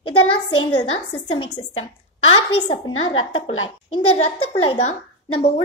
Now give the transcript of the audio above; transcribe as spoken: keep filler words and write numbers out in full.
இதெல்லாம் சேர்ந்தது தான் systemic system. Arteries அப்படின்னா ரத்த குழாய். இந்த ரத்த குழாய் தான் நம்ம.